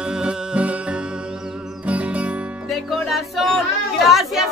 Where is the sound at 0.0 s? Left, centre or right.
Right.